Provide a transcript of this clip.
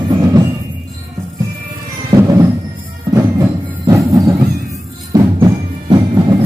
(no speech)